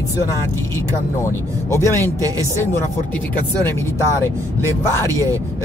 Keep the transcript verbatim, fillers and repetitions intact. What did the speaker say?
Posizionati i cannoni. Ovviamente, essendo una fortificazione militare, le varie